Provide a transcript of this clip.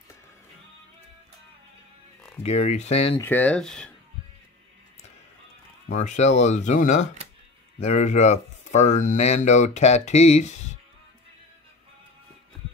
Gary Sanchez. Marcell Ozuna. There's a Fernando Tatis.